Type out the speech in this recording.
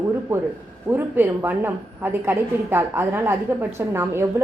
உருப்பெறும் வண்ணம் அதை கடைபிடித்தால் அதனால் அதிகபட்சம் நாம் எவ்வளவு.